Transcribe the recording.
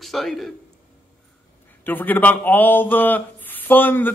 Excited. Don't forget about all the fun that